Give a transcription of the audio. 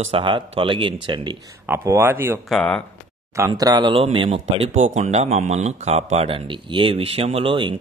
సహా తొలగించండి. అపవాది యొక్క తంత్రాలలో మేము పడిపోకుండా మమ్మల్ని కాపాడండి. ఏ విషయములో.